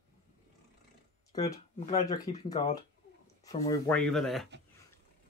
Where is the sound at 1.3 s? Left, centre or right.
Centre.